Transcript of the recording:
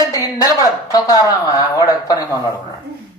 అంటే నిలబడదు. తుకారాం వాడు పని ఉన్నాడు.